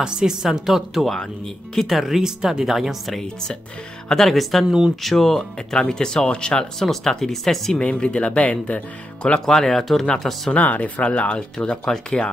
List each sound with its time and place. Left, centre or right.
0.0 s speech: centre
1.4 s speech: centre
2.0 s speech: centre
2.6 s speech: centre
3.2 s speech: centre
4.1 s speech: centre
4.6 s speech: centre
5.0 s speech: centre
7.8 s speech: left
9.5 s speech: centre
10.5 s speech: left